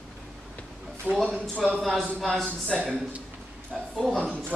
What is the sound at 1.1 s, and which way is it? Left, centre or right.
Speech, right.